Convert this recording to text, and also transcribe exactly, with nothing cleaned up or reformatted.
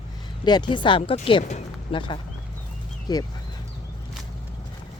แดดที่สามก็เก็บนะคะ เก็บ